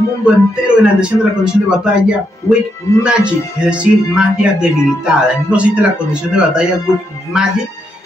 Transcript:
Mundo entero enalteciendo la condición de batalla Weak Magic, es decir, magia debilitada. ¿En qué consiste la condición de batalla Weak Magic?